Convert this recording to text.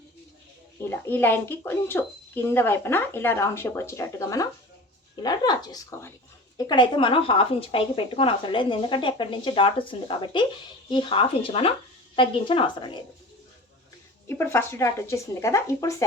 ఇలా ఈ లైన్కి కొంచెం కింద వైపున ఇలా రౌండ్ షేప్ వచ్చేటట్టుగా మనం ఇలా డ్రా చేసుకోవాలి. ఇక్కడైతే మనం హాఫ్ ఇంచ్ పైకి పెట్టుకోని అవసరం లేదు, ఎందుకంటే ఎక్కడి నుంచి డాట్ వస్తుంది కాబట్టి ఈ హాఫ్ ఇంచ్ మనం తగ్గించని అవసరం లేదు. ఇప్పుడు ఫస్ట్ డాట్ వచ్చేసింది కదా, ఇప్పుడు.